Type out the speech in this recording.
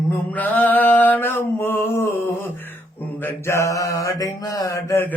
நாணமோ உந்தன் ஜாடை நாடக.